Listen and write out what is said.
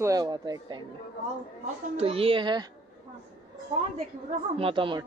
सोया हुआ था एक टाइम में। तो ये है माता मठ।